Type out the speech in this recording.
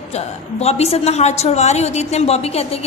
बॉबी से अपना हाथ छुड़वा रही होती है। इतने में बॉबी कहते हैं कि।